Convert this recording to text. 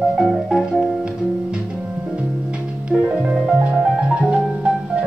(no speech)